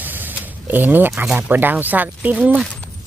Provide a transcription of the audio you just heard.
Ini ada pedang sakti teman.